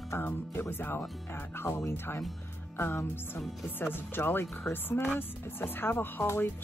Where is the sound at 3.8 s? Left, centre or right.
Left.